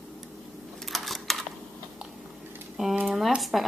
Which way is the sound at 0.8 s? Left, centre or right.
Centre.